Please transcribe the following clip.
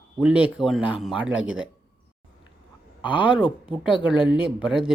ಉಲ್ಲೇಖವನ್ನು ಮಾಡಲಾಗಿದೆ. 6 ಪುಟಗಳಲ್ಲಿ.